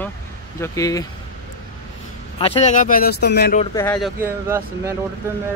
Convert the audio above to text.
जो कि अच्छा जगह पे है दोस्तों, मेन रोड पे है, जो कि बस मेन रोड पे।